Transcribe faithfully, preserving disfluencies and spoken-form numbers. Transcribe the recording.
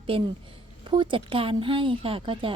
เป็นผู้จัดการให้ค่ะ ก็จะ